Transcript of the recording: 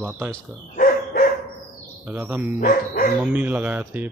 आता है इसका लगा था, मम्मी ने लगाया था ये।